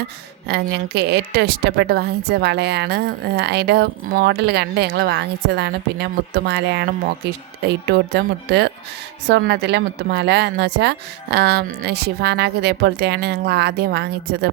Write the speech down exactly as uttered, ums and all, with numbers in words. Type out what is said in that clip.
ഞങ്ങൾക്ക് ഏറ്റവും ഇഷ്ടപ്പെട്ട് വാങ്ങിച്ച വളയാണ്. അതിന്റെ മോഡൽ കണ്ട് ഞങ്ങൾ വാങ്ങിച്ചതാണ്. പിന്നെ മുത്തുമാലയാണ് മോൾക്ക് ഇട്ട് കൊടുത്ത മുത്ത്, സ്വർണ്ണത്തിലെ മുത്തുമാല എന്ന് വെച്ചാൽ ഷിഫാനാക്ക് ഇതേപോലത്തെയാണ് ഞങ്ങൾ ആദ്യം വാങ്ങിച്ചത്.